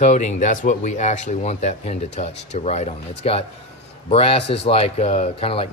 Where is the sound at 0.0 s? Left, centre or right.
Left.